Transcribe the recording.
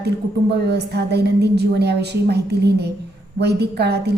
कुटुंब व्यवस्था, दैनंदिन जीवन याविषयी माहिती लिहिणे, वैदिक काळातील.